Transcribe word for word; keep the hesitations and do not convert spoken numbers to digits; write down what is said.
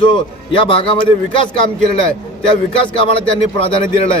जो या भागामध्ये विकास काम केलेला आहे, त्या विकास कामाला त्यांनी प्राधान्य दिलेलं आहे.